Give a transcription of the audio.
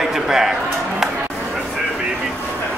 To back. That's it, baby.